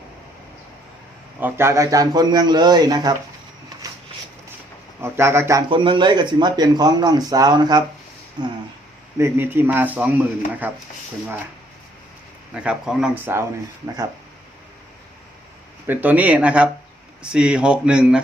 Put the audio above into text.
ออกจากอาจารย์คนเมืองเลยนะครับ ออกจากอาจารย์คนเมืองเลยก็สิมาเปลี่ยนของน้องสาวนะครับ เลขมีที่มา20,000นะครับเพิ่นว่า นะครับ ของน้องสาวนี่นะครับ เป็นตัวนี้นะครับ461นะ